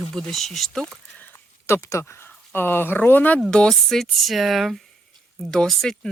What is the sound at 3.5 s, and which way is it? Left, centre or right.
Speech, centre.